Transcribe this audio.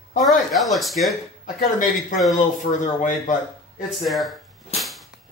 All right, that looks good. I could have maybe put it a little further away, but it's there.